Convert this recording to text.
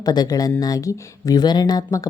ಪದಗಳನ್ನಾಗಿ, ವಿವರಣಾತ್ಮಕ.